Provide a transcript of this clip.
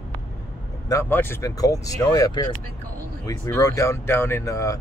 Not much. It's been cold and snowy up here. It's been cold. We rode down in.